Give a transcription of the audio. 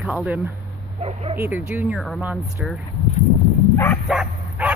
Called him either Junior or Monster.